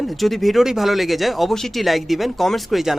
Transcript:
যদি ভিডিওটি ভালো লেগে যায় অবশ্যই একটি লাইক দিবেন, কমেন্টস করে জানাবেন।